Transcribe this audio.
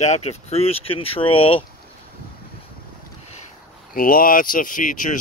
Adaptive cruise control. Lots of features.